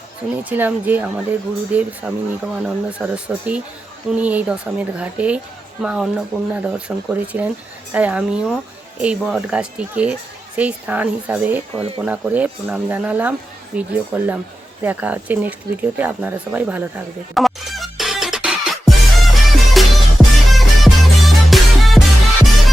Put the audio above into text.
শুনেছিলাম যে আমাদের গুরুদেব স্বামী নিগমানন্দ সরস্বতী উনি এই দশাশ্বমেধ ঘাটে মা অন্নপূর্ণা দর্শন করেছিলেন। তাই আমিও এই বট গাছটিকে সেই স্থান হিসাবে কল্পনা করে প্রণাম জানালাম, ভিডিও করলাম। দেখা হচ্ছে নেক্সট ভিডিওতে। আপনারা সবাই ভালো থাকবেন।